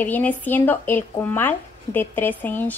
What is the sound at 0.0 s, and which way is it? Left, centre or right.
A woman's voice, centre.